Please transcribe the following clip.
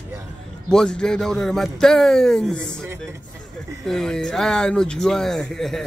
Boss, tinoita kuti mathanks. Aya anodyiwa aya.